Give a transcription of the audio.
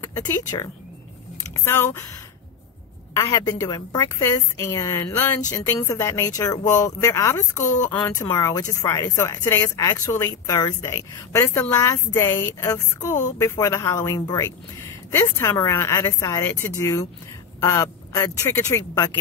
A teacher. So I have been doing breakfast and lunch and things of that nature. Well, they're out of school on tomorrow, which is Friday. So today is actually Thursday, but it's the last day of school before the Halloween break. This time around, I decided to do a trick-or-treat bucket.